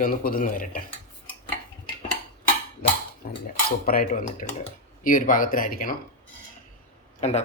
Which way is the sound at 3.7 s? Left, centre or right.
Left.